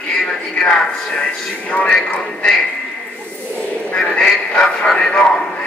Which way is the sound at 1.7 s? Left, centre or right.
Left.